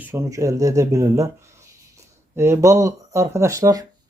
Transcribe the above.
Sonuç elde edebilirler. Bal arkadaşlar.